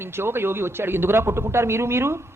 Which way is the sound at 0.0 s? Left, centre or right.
Right.